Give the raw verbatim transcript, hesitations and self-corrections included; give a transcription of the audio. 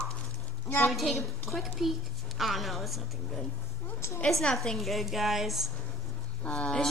Let me take a quick peek. Oh no, it's nothing good. Okay. It's nothing good, guys. Uh,